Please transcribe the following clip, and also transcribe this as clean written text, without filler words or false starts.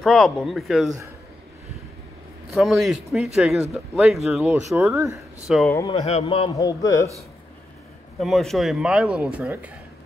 Problem because some of these meat chickens' legs are a little shorter, so I'm going to have Mom hold this. I'm going to show you my little trick.